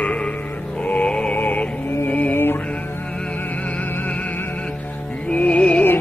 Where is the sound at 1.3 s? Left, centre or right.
Left.